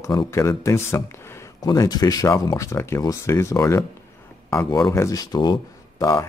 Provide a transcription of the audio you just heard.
Queda de tensão. Quando a gente fechar, vou mostrar aqui a vocês, olha, agora o resistor está